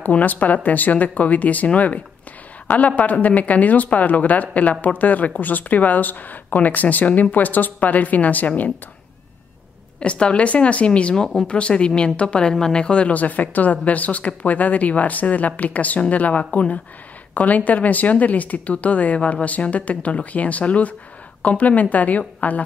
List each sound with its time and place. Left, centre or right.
0.0 s a woman's voice: left
3.0 s speech: left
9.9 s a woman's voice: left